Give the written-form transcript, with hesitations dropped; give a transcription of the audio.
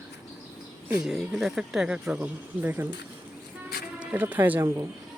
এই যে এগুলো এক একটা এক এক রকম, দেখেন। এটা থাই জাম্বু।